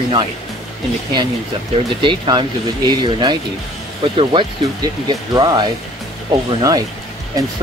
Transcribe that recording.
Night in the canyons up there. The daytimes it was 80 or 90, but their wetsuit didn't get dry overnight. And so